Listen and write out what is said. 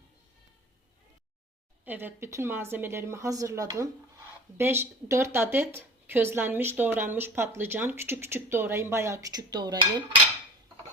Evet, bütün malzemelerimi hazırladım. 5 4 adet közlenmiş doğranmış patlıcan. Küçük küçük doğrayın, bayağı küçük doğrayın.